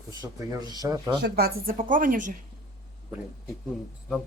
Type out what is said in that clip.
То що, то є вже ще, так? Ще 20 запаковані вже? Блін, нам.